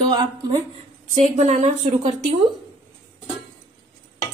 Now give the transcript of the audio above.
तो अब मैं शेक बनाना शुरू करती हूँ।